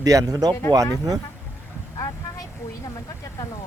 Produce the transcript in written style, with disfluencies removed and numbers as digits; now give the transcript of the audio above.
เดือนคือดอกบัวนี่เหรอ ถ้าให้ปุ๋ยน่ะมันก็จะตลอ